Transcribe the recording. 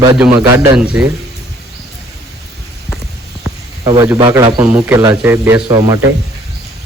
બાજુમાં ગાર્ડન છે. આ બાજુ બાકડા પણ મૂકેલા છે બેસવા માટે.